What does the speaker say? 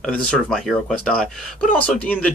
This is sort of my HeroQuest eye, but also in the